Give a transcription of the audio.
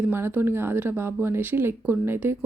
ఇది మనతోని కాదురా బాబు అనేసి లైక్ కొన్ని అయితే.